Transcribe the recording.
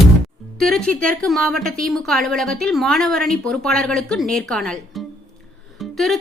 திருச்சி தெற்கு மாவட்ட திமுக அலுவலகத்தில் மாணவரணி பொறுப்பாளர்களுக்கு நேர்காணல்.